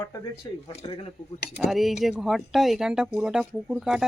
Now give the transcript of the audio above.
আর এই যে ঘরটা, এখানটা পুরোটা পুকুর কাটা।